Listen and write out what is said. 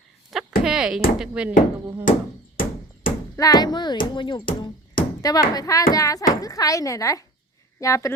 จักแพ้อีหยังจักเป็นอีหยังก็บ่ฮู้ดอก หลายมื้อยังบ่ยุบลง แต่ว่าข่อยทายาใส่คือไข้เนี่ยได้ ยาเป็น